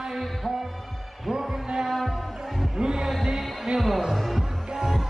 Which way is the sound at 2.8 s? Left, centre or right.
Right.